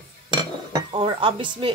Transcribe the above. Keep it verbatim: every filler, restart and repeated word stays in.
और अब इसमें।